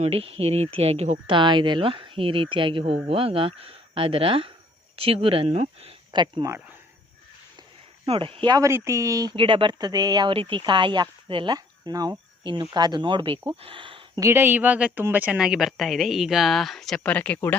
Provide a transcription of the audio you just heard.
ನೋಡಿ, ಈ ರೀತಿಯಾಗಿ ಹೋಗ್ತಾ ಇದೆ ಅಲ್ವಾ? ಈ ರೀತಿಯಾಗಿ ಹೋಗುವಾಗ ಅದರ ಚಿಗುರನ್ನು ಕಟ್ ಮಾಡು. ನೋಡಿ, ಯಾವ ರೀತಿ ಗಿಡ ಬರ್ತದೆ, ಯಾವ ರೀತಿ ಕಾಯಿ ಆಗ್ತದೆ ಎಲ್ಲ ನಾವು ಇನ್ನು ಕಾದು ನೋಡಬೇಕು. ಗಿಡ ಇವಾಗ ತುಂಬ ಚೆನ್ನಾಗಿ ಬರ್ತಾ ಇದೆ. ಈಗ ಚಪ್ಪರಕ್ಕೆ ಕೂಡ.